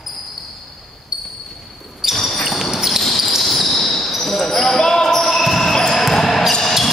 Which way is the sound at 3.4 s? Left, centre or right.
Centre.